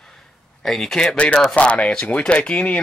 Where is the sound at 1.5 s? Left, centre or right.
Left.